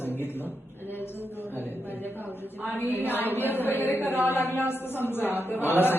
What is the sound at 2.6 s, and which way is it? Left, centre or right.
Speech, left.